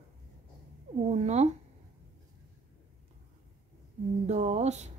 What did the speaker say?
1, 2,